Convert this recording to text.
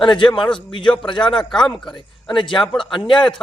અને જે માણસ બીજો પ્રજાના કામ કરે અને જ્યાં પણ અન્યાય.